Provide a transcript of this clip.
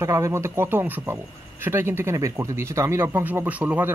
টাকা লাভের মধ্যে কত অংশ পাবো সেটাই কিন্তু এখানে বের করতে দিয়েছে। তো আমি লভ্যাংশ পাবো 16,000।